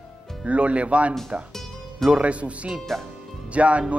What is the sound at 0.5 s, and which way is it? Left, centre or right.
Speech, right.